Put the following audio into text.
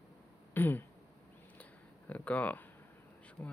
แล้วก็